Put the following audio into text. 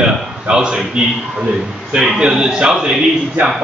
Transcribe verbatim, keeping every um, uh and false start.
小水滴，小水滴，所以这就是小水滴是这样。